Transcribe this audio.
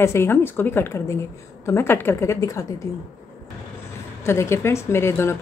ऐसे ही हम इसको भी कट कर देंगे। तो मैं कट कर करके दिखा देती हूँ। तो देखिए फ्रेंड्स, मेरे दोनों।